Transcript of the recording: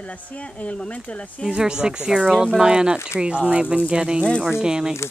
These are 6-year-old Maya nut trees and they've been getting organic